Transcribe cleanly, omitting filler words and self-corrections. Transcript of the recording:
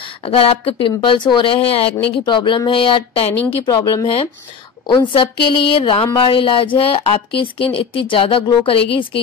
अगर आपके पिंपल्स हो रहे हैं, एक्ने की प्रॉब्लम है या टैनिंग की प्रॉब्लम है, उन सब के लिए रामबाण इलाज है। आपकी स्किन इतनी ज्यादा ग्लो करेगी इसके।